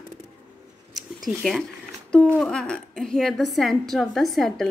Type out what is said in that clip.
ठीक है, तो here the center of the saddle.